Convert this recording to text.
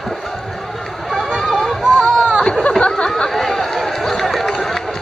好波！